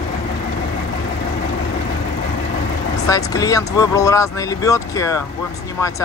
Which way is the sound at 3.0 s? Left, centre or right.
Centre.